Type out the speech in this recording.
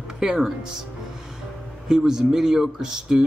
Parents. He was a mediocre student.